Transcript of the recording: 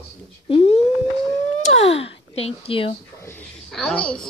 Thank you.